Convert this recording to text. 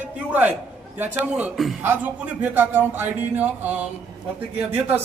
तीव्र आहे. त्याच्यामुळं हा जो कोणी फेक अकाउंट आयडीनं प्रतिक्रिया देत असेल.